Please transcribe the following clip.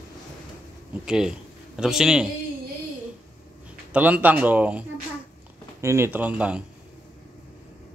Oke, hadap sini. Telentang dong. Apa? Ini telentang.